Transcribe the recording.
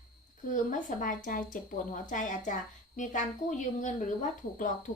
คือไม่สบายใจเจ็บปวดหัวใจอาจจะมีการกู้ยืมเงินหรือว่าถูกหลอกถูก